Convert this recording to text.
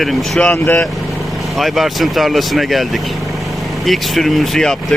Şu anda Aybars'ın tarlasına geldik. İlk sürümümüzü yaptık.